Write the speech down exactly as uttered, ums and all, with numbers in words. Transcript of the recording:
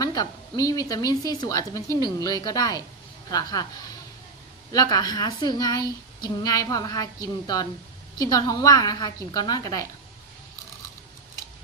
มันกับมีวิตามินซีสูงอาจจะเป็นที่หนึ่งเลยก็ได้ค่ะค่ะ แล้วก็หาซื้อง่ายกินง่ายพอนะคะ กินตอนกินตอนท้องว่างนะคะ กินก่อนนอนก็ได้